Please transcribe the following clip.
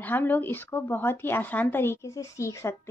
हम लोग इसको बहुत ही आसान तरीके से सीख सकते।